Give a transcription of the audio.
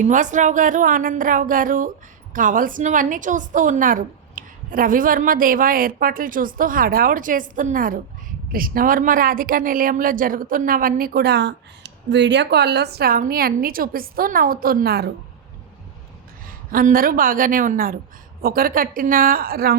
శ్రీనివాసరావు గారు, ఆనందరావు గారు కావాల్సినవన్నీ చూస్తూ ఉన్నారు. రవివర్మ దేవా ఏర్పాట్లు చూస్తూ హడావుడి చేస్తున్నారు. కృష్ణవర్మ రాధిక నిలయంలో జరుగుతున్నవన్నీ కూడా వీడియో కాల్లో శ్రావణి అన్నీ చూపిస్తూ నవ్వుతున్నారు. అందరూ బాగానే ఉన్నారు. ఒకరు కట్టిన రంగు.